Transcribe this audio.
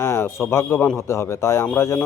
সৌভাগ্যবান হতে হবে। তাই আমরা যেন।